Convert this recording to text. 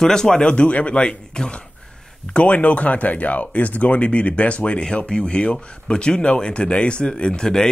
So that's why they'll do going no contact, y'all, is going to be the best way to help you heal. But you know, in today's